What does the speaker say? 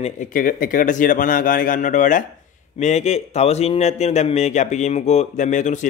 එකකට 50% ගානේ ගන්නවට වඩා මේකේ තව සීන් එකක් තියෙනවා. දැන් මේකේ අපි කියමුකෝ දැන් මේ තුන.